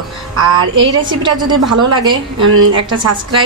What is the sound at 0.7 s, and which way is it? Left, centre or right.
Speech, centre.